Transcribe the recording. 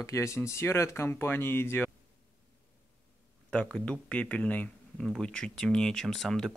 Ясень серый от компании Идеал. Так, и дуб пепельный. Будет чуть темнее, чем сам декор.